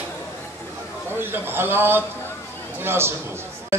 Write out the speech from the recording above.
जब हालात मुनासिब हो।